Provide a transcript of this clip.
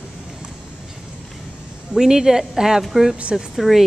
We need to have groups of three.